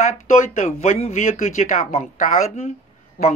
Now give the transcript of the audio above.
តែផ្ទុយទៅវិញវាគឺជាការបង្កើន។